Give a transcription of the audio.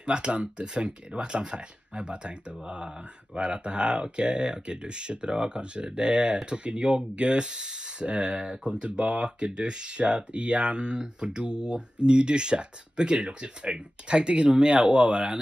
Det var et eller annet funky. Det var et eller annet feil. Og jeg bare tenkte: Hva er dette her? Ok, jeg har ikke dusjet i dag, kanskje det er det. Jeg tok en jogges, kom tilbake, dusjet igjen, på do. Nydusjet. Bør ikke det lukte funk? Tenkte ikke noe mer over det.